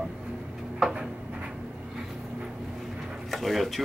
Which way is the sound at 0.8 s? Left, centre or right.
Centre.